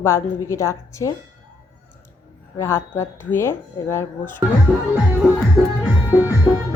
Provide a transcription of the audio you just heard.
বান্ধবীকে ডাকছে, হাত পাত ধুয়ে এবার বসবো।